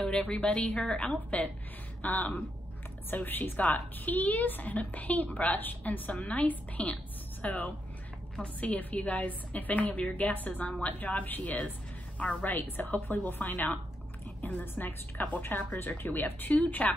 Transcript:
Everybody her outfit. So she's got keys and a paintbrush and some nice pants. So we'll see if you guys, if any of your guesses on what job she is are right. So hopefully we'll find out in this next couple chapters or two. We have two chapters.